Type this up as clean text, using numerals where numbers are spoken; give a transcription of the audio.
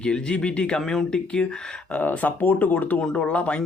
LGBT കമ്മ്യൂണിറ്റിക്ക് support കൊടുത്തുകൊണ്ടുള്ള.